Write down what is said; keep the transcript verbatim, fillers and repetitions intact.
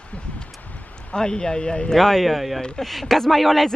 Ai, ai, ai, ai. Ai, ai, ai. Kas ma ei ole.